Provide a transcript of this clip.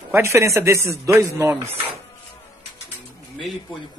Qual a diferença desses dois nomes? O meliponicultor.